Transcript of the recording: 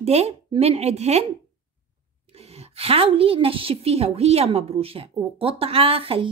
من عندهن حاولي نشفيها وهي مبروشة، وقطعة.